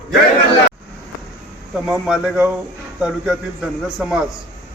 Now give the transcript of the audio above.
तमाम मालेगाव तालुक्यातील धनगर समाज.